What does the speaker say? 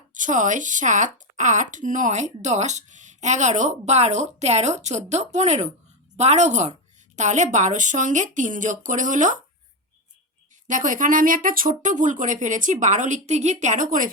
6, 7, 8, 9, 10, 11, 12, 13, 14, 15, 12 ঘর। তাহলে 12-র সঙ্গে 3 যোগ করে হলো। দেখো, এখানে আমি একটা ছোট্ট ভুল করে ফেলেছি, 12 লিখতে গিয়ে 13 করে।